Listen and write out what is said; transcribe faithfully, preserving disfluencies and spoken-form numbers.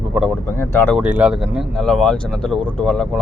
படம் கொடுப்பேங்க. தாடகுடி இல்லாத கன்று, நல்லா வால் சின்னத்தில் உருட்டு வாழ.